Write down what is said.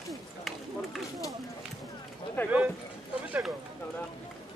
Tego? To my tego. Dobra.